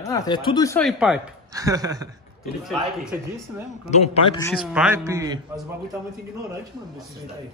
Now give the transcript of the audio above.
Ah, é tudo isso aí, pipe. O que você disse mesmo? Downpipe, X-pipe. Mas o bagulho tá muito ignorante, mano, desse jeito aí.